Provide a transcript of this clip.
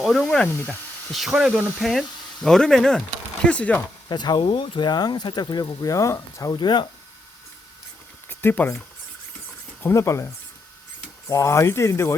어려운 건 아닙니다. 시원하게 도는 팬, 여름에는 필수죠. 자, 좌우 조향 살짝 돌려보고요. 좌우 조향 되게 빨라요. 겁나 빨라요. 와, 1대1인데 거의.